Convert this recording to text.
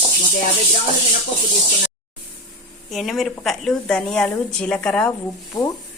ఒక 50 గ్రాముల మినపప్పు తీసుకున్నాను. ఎండుమిరపకాయలు, ధనియాలు, జీలకర్ర, ఉప్పు.